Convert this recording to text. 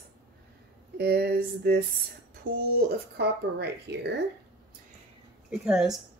Is this pool of copper right here, because